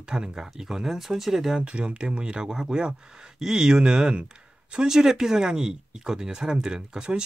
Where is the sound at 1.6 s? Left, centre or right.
Right.